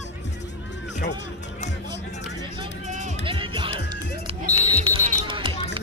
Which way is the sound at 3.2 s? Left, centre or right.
Right.